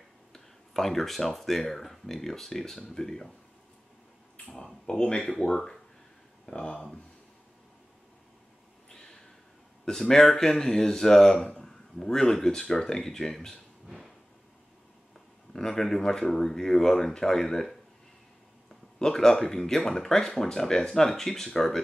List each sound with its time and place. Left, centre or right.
0.3 s speech: centre
4.8 s speech: left
5.4 s speech: centre
6.5 s speech: left
8.9 s a sound: centre
9.8 s speech: centre
15.5 s speech: centre
18.7 s speech: centre